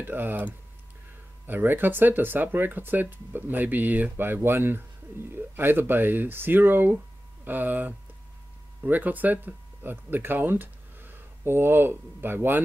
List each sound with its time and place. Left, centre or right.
0.0 s speech: right
1.5 s speech: right